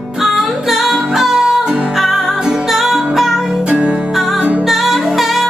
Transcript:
I'm not wrong, I'm not right, I'm not.